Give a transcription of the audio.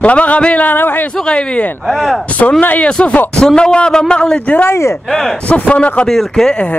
Laba qabiilaana waxay isu qaybiyeen sunno iyo sufo. Sunno waaba maqli jiraye, sufana qabiilkee ahe?